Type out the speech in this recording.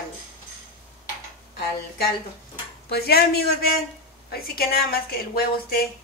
Al caldo. Pues ya, amigos, vean, ahí sí que nada más que el huevo esté.